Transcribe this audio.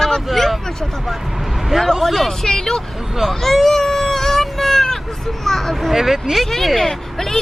Aldım. Büyük mü çatapat? Böyle Ya uzun. öyle şeyli. Uzun. Anne ısınmadı. Evet, niye ki? Şey mi? Böyle.